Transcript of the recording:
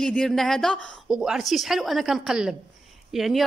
اللي ديرنا هذا، وعرفتي شحال وأنا كنقلب يعني.